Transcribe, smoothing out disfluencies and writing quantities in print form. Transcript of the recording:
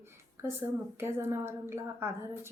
कसं मुक्या जनावरांना आधाराचे.